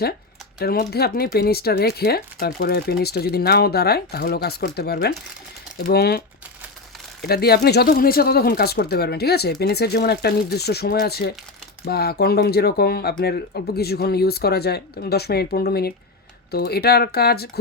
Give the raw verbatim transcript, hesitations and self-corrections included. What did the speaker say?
এটার মধ্যে আপনি পেনিসটা রেখে তারপরে পেনিসটা যদি নাও দাঁড়ায় তাহলেও কাজ করতে পারবেন এবং এটা দিয়ে আপনি যতক্ষণ ইচ্ছা ততক্ষণ কাজ করতে পারবেন, ঠিক আছে? পেনিসের যেমন একটা নির্দিষ্ট সময় আছে বা কন্ডম যেরকম আপনার অল্প কিছুক্ষণ ইউজ করা যায়, দশ মিনিট পনেরো মিনিট, তো এটার কাজ।